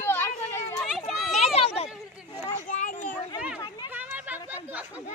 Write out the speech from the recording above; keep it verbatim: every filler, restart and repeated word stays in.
ले जाओ उधर।